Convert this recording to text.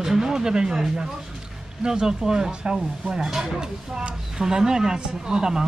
是路这边有一家，那时候坐75过来，总在那家吃，味道蛮。